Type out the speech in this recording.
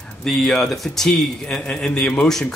The fatigue and the emotion.